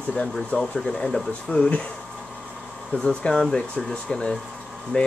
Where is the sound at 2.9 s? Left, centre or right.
Centre.